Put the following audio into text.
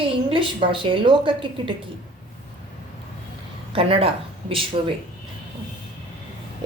English ಭಾಷೆ ಲೋಕಕ್ಕೆ ಕಿಟಕಿ, ಕನ್ನಡ ವಿಶ್ವವೇ.